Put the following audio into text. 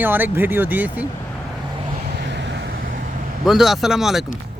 অনেক ভিডিও দিয়েছি। বন্ধু আসসালামু আলাইকুম।